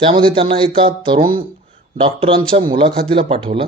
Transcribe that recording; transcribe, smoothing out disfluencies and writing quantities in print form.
त्यामध्ये त्यांना एका तरुण डॉक्टरांच्या मुलाखतीला पाठवलं.